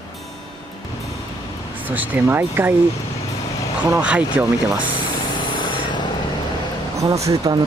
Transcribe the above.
そして毎回この廃墟を見てます。このスーパー。